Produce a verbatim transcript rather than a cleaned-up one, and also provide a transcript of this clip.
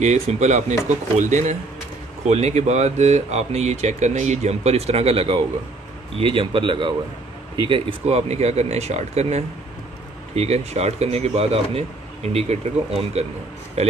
ये सिंपल आपने इसको खोल देना है। खोलने के बाद आपने ये चेक करना है, ये जंपर इस तरह का लगा होगा, ये जंपर लगा हुआ है, ठीक है। इसको आपने क्या करना है, शार्ट करना है, ठीक है। शार्ट करने के बाद आपने इंडिकेटर को ऑन करना है। पहले।